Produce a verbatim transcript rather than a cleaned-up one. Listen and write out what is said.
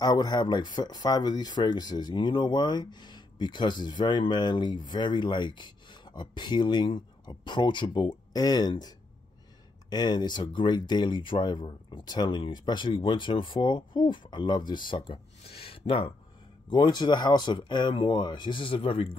I would have like f- five of these fragrances. And you know why? Because it's very manly, very like appealing, approachable, and and it's a great daily driver. I'm telling you, especially winter and fall. Whew, I love this sucker. Now, going to the house of Amouage. This is a very